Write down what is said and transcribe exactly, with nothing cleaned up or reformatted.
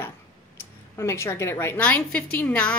I wanna make sure I get it right. nine fifty-nine.